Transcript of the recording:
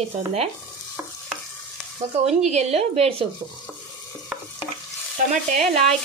ತೊಂದೆ ಬೊಕ್ಕ ಒಂಜಿ ಗೆಲ್ಲು ಬೇಡ್ ಸೊಪ್ಪು, ಟೊಮೆಟೆ ಲಾಯ್ಕ್.